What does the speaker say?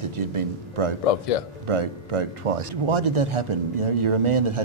That you'd been broke. Broke, yeah. Broke twice. Why did that happen? You know, you're a man that had